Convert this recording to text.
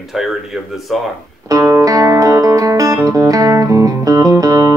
Entirety of the song.